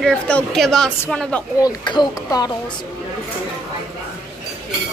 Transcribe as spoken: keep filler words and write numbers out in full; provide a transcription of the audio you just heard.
Wonder if they'll give us one of the old Coke bottles.